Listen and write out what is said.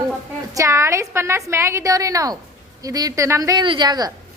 40-50 ಮ್ಯಾಗ ಇದ್ದೇವ್ರಿ ನಾವು. ಇದು ಇಟ್ಟು ನಮ್ದೇ ಇದು ಜಾಗ.